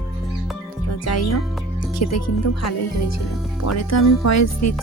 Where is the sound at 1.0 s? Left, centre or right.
Left.